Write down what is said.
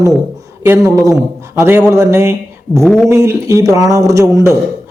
എന്നുള്ളതും അതേപോലെ തന്നെ ഭൂമിയിൽ ഈ പ്രാണോർജം ഉണ്ട്.